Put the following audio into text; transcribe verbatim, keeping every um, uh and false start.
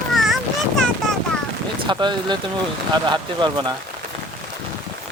আমাকে ছাতা দাও। এই ছাতা দিলে তুমি আর হাঁটতে পারবে না।